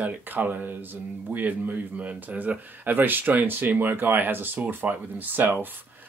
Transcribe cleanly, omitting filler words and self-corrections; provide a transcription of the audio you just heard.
Colours and weird movement. And there's a very strange scene where a guy has a sword fight with himself.